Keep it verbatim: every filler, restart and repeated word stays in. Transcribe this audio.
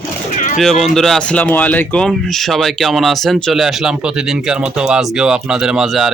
প্রিয় বন্ধুরা, আসসালামু আলাইকুম। সবাই কেমন আছেন? চলে আসলাম প্রতিদিনকার মতো আজকেও আপনাদের মাঝে আর।